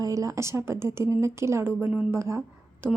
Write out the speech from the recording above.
अशा पद्धतीने नक्की लाडू बनवून बघा. तुम्हाला.